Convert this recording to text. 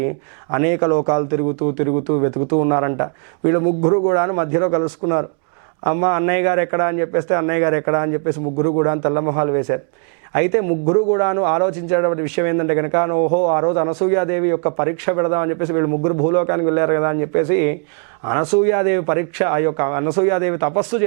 అనేక లోకాలు తిరుగుతూ తిరుగుతూ వెతుకుతూ ఉన్నారంట. వీళ్ళు ముగ్గురు కూడాను మధ్యలో కలుసుకున్నారు. అమ్మ అన్నయ్య గారు ఎక్కడా అని చెప్పేస్తే అన్నయ్య గారు ఎక్కడా అని చెప్పేసి ముగ్గురు కూడా తెల్లమొహాలు వేశారు. అయితే ముగ్గురు కూడాను ఆలోచించేటువంటి విషయం ఏంటంటే కనుక, ఓహో ఆ రోజు అనసూయాదేవి యొక్క పరీక్ష పెడదాం అని చెప్పేసి వీళ్ళు ముగ్గురు భూలోకానికి వెళ్ళారు కదా అని చెప్పేసి అనసూయాదేవి పరీక్ష, ఆ యొక్క అనసూయాదేవి తపస్సు.